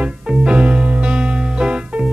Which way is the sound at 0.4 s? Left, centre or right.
Right.